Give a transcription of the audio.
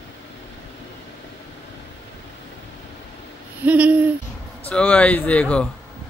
So guys देखो।